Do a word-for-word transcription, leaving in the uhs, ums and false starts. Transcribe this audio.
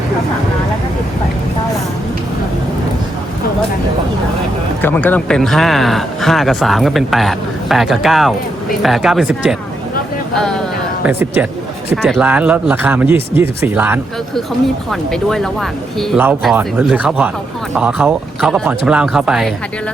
สามล้านแล้วก็ติดไปเก้าล้าน ถือว่าสี่ล้าน ก็มันก็ต้องเป็นห้า ห้ากับสามก็เป็นแปด แปดกับเก้า แปดเก้าเป็นสิบเจ็ด เอ่อ เป็นสิบเจ็ด สิบเจ็ดล้านแล้วราคามันยี่สิบสี่ล้าน ก็คือเขามีผ่อนไปด้วยระหว่างที่ เราผ่อนหรือเขาผ่อน เขาผ่อน อ๋อเขาเขาก็ผ่อนชำระของเขาไป ใช่ค่ะเดือนละ